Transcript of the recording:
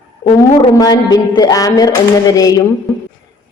Umm Ruman ബിൻത് ആമിർ എന്നിവരെയും.